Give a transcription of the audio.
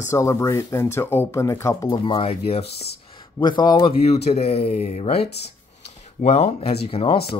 Celebrate than to open a couple of my gifts with all of you today, right? Well, as you can also